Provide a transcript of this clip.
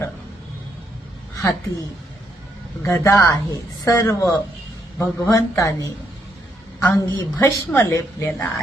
हाती गदा आहे. सर्व भगवंताने अंगी भस्म लेपलेला.